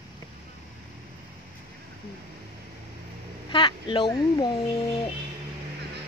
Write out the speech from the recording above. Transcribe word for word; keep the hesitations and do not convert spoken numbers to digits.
พระหลงหมู่